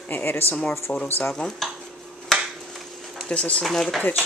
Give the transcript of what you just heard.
And added some more photos of them. This is another picture.